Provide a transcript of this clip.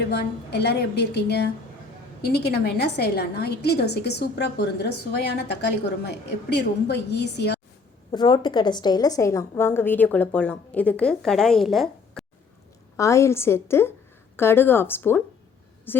Everyone, எல்லோரும் எப்படி இருக்கீங்க? இன்றைக்கி நம்ம என்ன செய்யலாம்னா, இட்லி தோசைக்கு சூப்பராக பொருந்துகிற சுவையான தக்காளி குருமா எப்படி ரொம்ப ஈஸியாக ரோட்டு கடை ஸ்டைலில் செய்யலாம். வாங்க வீடியோக்குள்ளே போகலாம். இதுக்கு கடாயில் ஆயில் சேர்த்து கடுகு 1/2 ஸ்பூன்,